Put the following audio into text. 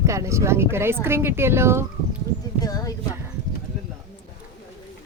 കാരണം ശിവാംഗിക്ക് ഒരു ഐസ്ക്രീം കിട്ടിയല്ലോ.